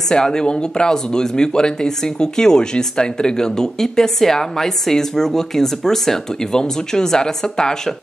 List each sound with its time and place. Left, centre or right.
0.1 s speech: centre